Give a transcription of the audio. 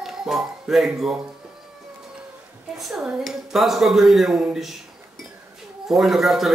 Boh, leggo. Pasqua 2011. Foglio carta.